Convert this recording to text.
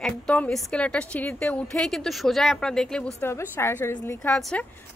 একদম স্কেলেটার সিঁড়িতে উঠেই কিন্তু সোজাই আপনারা দেখলে বুঝতে পারবেন সায়া শাড়িজ লেখা আছে।